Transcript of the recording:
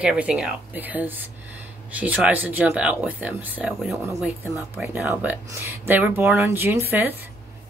Everything out because she tries to jump out with them, so we don't want to wake them up right now. But they were born on June 5th.